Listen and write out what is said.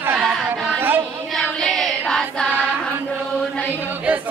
भाषा हाम्रो नै हो।